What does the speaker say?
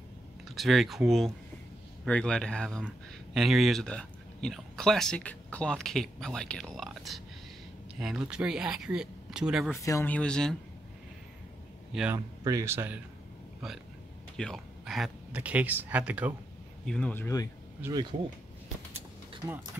Looks very cool. Very glad to have him. And here he is with the, you know, classic cloth cape. I like it a lot. And it looks very accurate to whatever film he was in. Yeah, I'm pretty excited. But, yo, I had the case had to go, even though it was really cool. Come on.